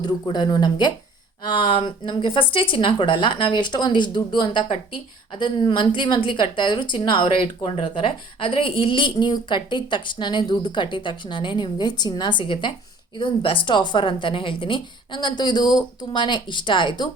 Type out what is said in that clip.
ಕೂಡ ನಮಗೆ ಫಸ್ಟೇ ಚಿನ್ನ ಕೊಡಲ್ಲ. ನಾವು ಎಷ್ಟೋ ಒಂದಿಷ್ಟು ದುಡ್ಡು ಅಂತ ಕಟ್ಟಿ ಅದನ್ನು ಮಂತ್ಲಿ ಮಂತ್ಲಿ ಕಟ್ತಾಯಿದ್ರು ಚಿನ್ನ ಅವರೇ ಇಟ್ಕೊಂಡಿರ್ತಾರೆ. ಆದರೆ ಇಲ್ಲಿ ನೀವು ಕಟ್ಟಿದ ತಕ್ಷಣವೇ, ದುಡ್ಡು ಕಟ್ಟಿದ ತಕ್ಷಣವೇ ನಿಮಗೆ ಚಿನ್ನ ಸಿಗುತ್ತೆ. ಇದೊಂದು ಬೆಸ್ಟ್ ಆಫರ್ ಅಂತಲೇ ಹೇಳ್ತೀನಿ. ನನಗಂತೂ ಇದು ತುಂಬಾ ಇಷ್ಟ ಆಯಿತು.